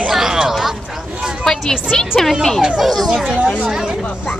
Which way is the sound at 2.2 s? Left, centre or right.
Centre.